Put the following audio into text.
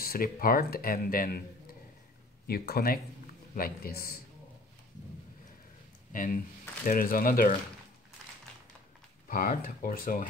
Three part, and then you connect like this. And there is another part also.